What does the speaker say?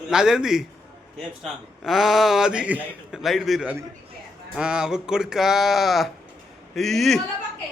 నాదేంది? అది light beer అది. ఒక కొడుకా.